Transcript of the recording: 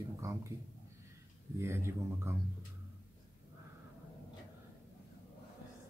मुकाम की। ये है जी वो मकाम।